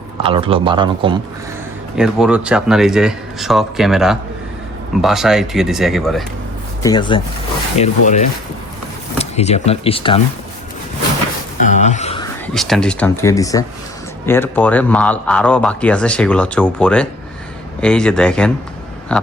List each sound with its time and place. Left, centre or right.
0.2 s speech: centre
2.0 s speech: centre
6.8 s speech: centre
11.6 s speech: centre
12.5 s a man's voice: centre